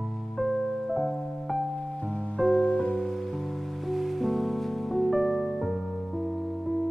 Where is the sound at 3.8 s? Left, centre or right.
Centre.